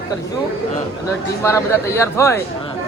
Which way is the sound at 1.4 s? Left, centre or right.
Centre.